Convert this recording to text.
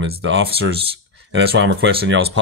Is the officers, and that's why I'm requesting y'all's